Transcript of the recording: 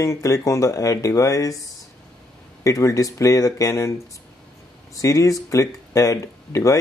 Click on the add device. It will display the Canon series. Click add device.